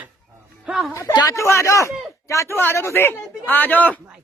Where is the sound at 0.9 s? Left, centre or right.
Left.